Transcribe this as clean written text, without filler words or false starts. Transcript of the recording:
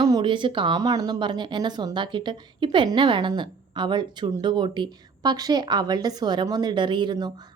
മൂടി വെച്ച് കാമാണെന്നും പറഞ്ഞ് എന്നെ സ്വന്താക്കിയിട്ട് ഇപ്പം എന്നെ വേണമെന്ന്. അവൾ ചുണ്ടുകൂട്ടി. പക്ഷേ അവളുടെ സ്വരമൊന്നിടറിയിരുന്നു.